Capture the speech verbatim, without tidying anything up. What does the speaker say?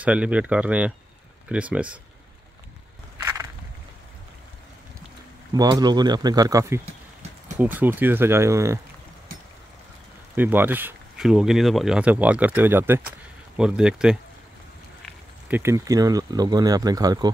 Celebrate कर रहे हैं क्रिसमस। बहुत लोगों ने अपने घर काफ़ी खूबसूरती से सजाए हुए हैं। अभी बारिश शुरू हो गई, नहीं तो यहाँ से वॉक करते हुए जाते और देखते कि किन किन लोगों ने अपने घर को।